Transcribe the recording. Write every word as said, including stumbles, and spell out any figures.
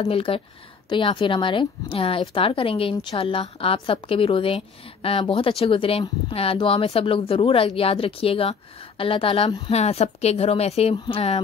मिलकर। तो या फिर हमारे इफ़्तार करेंगे इंशाअल्लाह। आप सबके भी रोज़े बहुत अच्छे गुज़रें, दुआ में सब लोग ज़रूर याद रखिएगा। अल्लाह ताला सबके घरों में ऐसे।